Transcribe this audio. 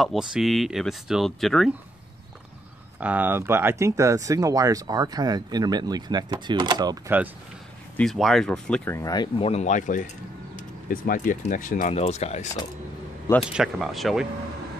We'll see if it's still jittery. But I think the signal wires are kind of intermittently connected too. So because these wires were flickering, right? More than likely, this might be a connection on those guys. So let's check them out, shall we?